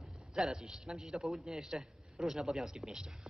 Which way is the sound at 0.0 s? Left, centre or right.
Centre.